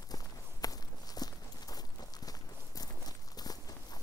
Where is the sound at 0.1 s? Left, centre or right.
Left.